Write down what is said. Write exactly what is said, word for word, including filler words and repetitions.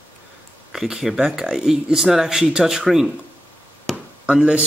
Click here back. It's not actually touchscreen unless